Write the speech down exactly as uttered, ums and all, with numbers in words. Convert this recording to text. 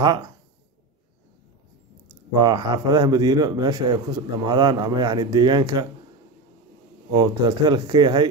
Waa xaafadaha Madiino meesha ay ku dhamaadaan ama yacni deegaanka oo teelteelka ka yahay.